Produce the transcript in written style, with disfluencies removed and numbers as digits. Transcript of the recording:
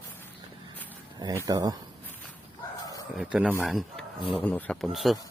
Ito. Ito naman, ang nuno sa punso.